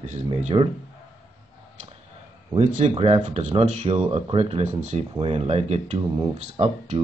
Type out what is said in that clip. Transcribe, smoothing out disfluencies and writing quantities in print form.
This is measured. Which graph does not show a correct relationship when LiteGait 2 moves up to